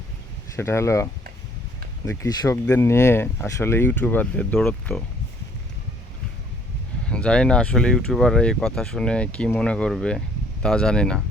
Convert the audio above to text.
সেটা হলো যে কৃষকদের নিয়ে আসলে ইউটিউবারদের দৌরত্ব। জানি না আসলে ইউটিউবাররা এই কথা শুনে কি মনে করবে তা জানি না।